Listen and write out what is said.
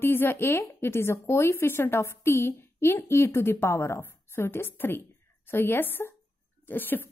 What is a? It is a coefficient of t in e to the power of. So it is 3. So yes, shift.